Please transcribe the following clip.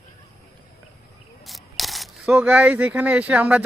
So guys, এখানে এসে আমরা।